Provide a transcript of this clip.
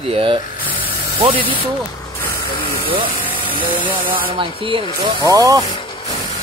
Dia. Oh, di situ. Di itu. Ini anu mancir gitu. Oh.